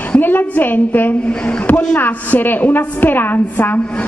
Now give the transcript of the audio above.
Nella gente può nascere una speranza.